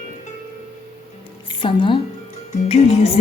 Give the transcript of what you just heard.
Sana gül yüzü.